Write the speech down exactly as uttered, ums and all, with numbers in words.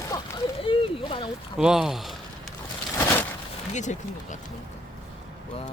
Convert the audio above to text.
에이, 이거 봐라. 와. 이게 제일 큰 것 같아. 와.